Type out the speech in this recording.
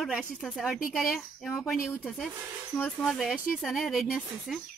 Rashes થશે. અર્ટિકારિયા, એમાં પણ એવું થશે, small small rashes અને રેડનેસ થશે.